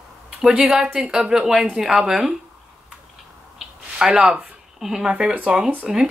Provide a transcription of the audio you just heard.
What do you guys think of Lil Wayne's new album? I love my favorite songs. Let me